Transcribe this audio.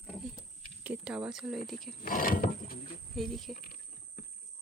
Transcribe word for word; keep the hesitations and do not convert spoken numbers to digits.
গেটটা আওয়াজ হলো এইদিকে, এইদিকে।